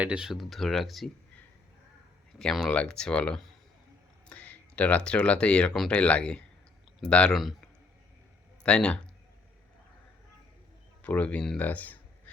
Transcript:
সাইডে শুধু ধরে রাখছি, কেমন লাগছে বলো? এটা রাত্রেবেলাতে এরকমটাই লাগে, দারুণ, তাই না? পুরো বিন্দাস।